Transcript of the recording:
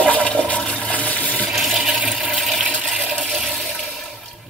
(no speech)